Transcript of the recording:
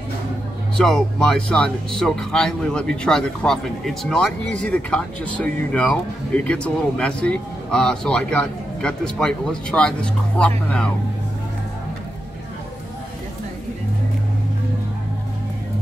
So my son so kindly let me try the cruffin. It's not easy to cut, just so you know. It gets a little messy. So I got this bite, but let's try this cruffin out.